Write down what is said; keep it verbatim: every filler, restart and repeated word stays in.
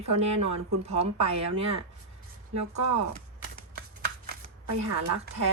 เขาแน่นอน คุณพร้อมไปแล้วเนี่ย แล้วก็ ไปหารักแท้